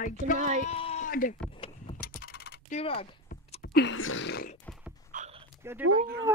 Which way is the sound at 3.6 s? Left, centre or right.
Left.